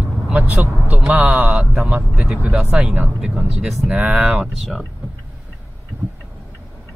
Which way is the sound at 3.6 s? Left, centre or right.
Centre.